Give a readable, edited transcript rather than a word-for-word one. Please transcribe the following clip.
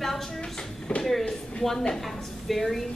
Vouchers. There is one that acts very